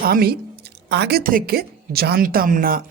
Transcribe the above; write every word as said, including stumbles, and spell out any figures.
আমি আগে থেকে জানতাম না।